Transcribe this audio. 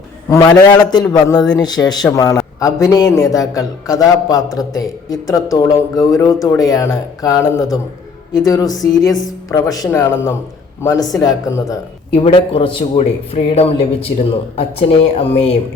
മലയാളത്തിൽ വന്നതിന് ശേഷമാണ് അഭിനയ നേതാക്കൾ കഥാപാത്രത്തെ ഇത്രത്തോളം ഗൗരവത്തോടെയാണ് കാണുന്നതും ഇതൊരു സീരിയസ് പ്രൊഫഷനാണെന്നും മനസ്സിലാക്കുന്നത്. ഇവിടെ കുറച്ചുകൂടി ഫ്രീഡം ലഭിച്ചിരുന്നു. അച്ഛനെയും അമ്മയെയും.